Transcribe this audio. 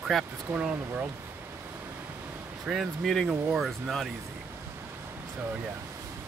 Crap that's going on in the world. Transmuting a war is not easy. So yeah.